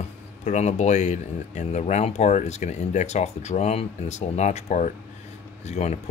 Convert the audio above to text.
Put it on the blade, and the round part is going to index off the drum, and this little notch part is going to